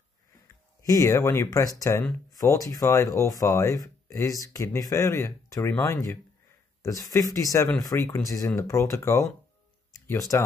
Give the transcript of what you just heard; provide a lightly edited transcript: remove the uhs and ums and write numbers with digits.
Here, when you press 10, 4505 is kidney failure, to remind you. There's 57 frequencies in the protocol. You're starting.